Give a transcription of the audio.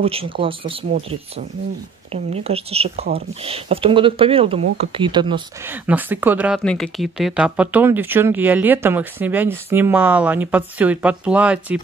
Очень классно смотрится. Ну, прям, мне кажется, шикарно. А в том году их поверил, думаю, какие-то носы квадратные какие-то это. А потом, девчонки, я летом их с себя не снимала. Они под все, и под платье, и